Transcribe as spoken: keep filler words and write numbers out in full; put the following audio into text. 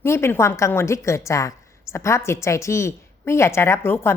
นี่เป็นความกังวลที่เกิดจากสภาพจิตใจที่ไม่อยากจะรับรู้ความ